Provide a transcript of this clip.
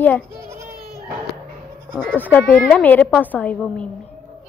है उसका दिल है मेरे पास आई वो मिमी।